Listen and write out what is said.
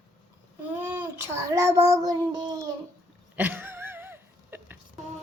చాలా బాగుంది.